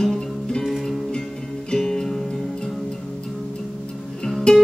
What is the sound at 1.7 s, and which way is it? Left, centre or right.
Music, centre.